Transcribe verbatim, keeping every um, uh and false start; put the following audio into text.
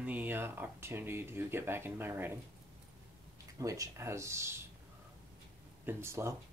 The uh, opportunity to get back into my writing, which has been slow.